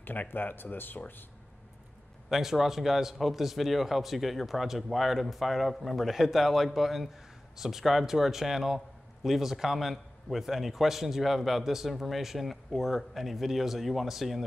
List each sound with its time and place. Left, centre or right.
0.0 s speech: left
2.2 s a man's voice: centre